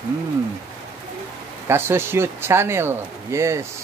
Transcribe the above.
Kasosyo Channel. Yes.